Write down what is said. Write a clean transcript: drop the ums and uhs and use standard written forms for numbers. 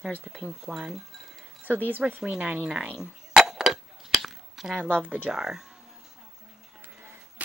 There's the pink one. So these were $3.99. And I love the jar.